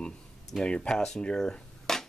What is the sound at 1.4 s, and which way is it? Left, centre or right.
Dishes, centre.